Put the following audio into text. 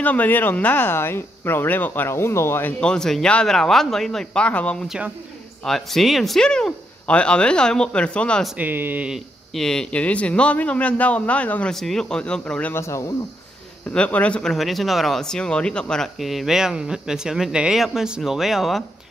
No me dieron nada, hay problema para uno, ¿va? Entonces ya grabando ahí no hay paja, va mucha. Ah, sí, en serio. A veces vemos personas que dicen, no, a mí no me han dado nada y no han recibido, no problemas a uno. Entonces por eso preferí hacer una grabación ahorita para que vean, especialmente ella, pues lo vea, va.